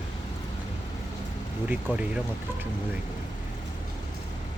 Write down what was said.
놀이거리 이런 것들이 쭉 모여 있고요.